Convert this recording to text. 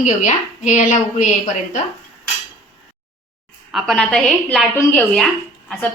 घेऊया हे याला उकळी येईपर्यंत. आपण आता हे लाटून घेऊया. असं.